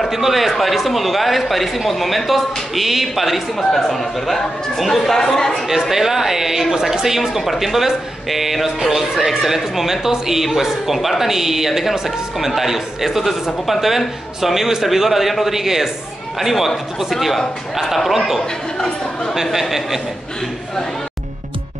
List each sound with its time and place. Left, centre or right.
0.1 s speech: centre
5.7 s a man's voice: centre
18.8 s speech: centre
19.3 s a man's voice: centre